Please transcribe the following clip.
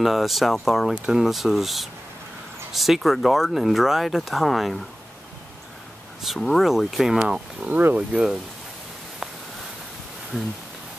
South Arlington. This is Secret Garden and Dry to Time. This really came out really good.